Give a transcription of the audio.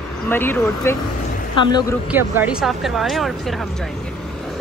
मरी रोड पे हम लोग रुक के अब गाड़ी साफ़ करवा रहे हैं और फिर हम जाएंगे।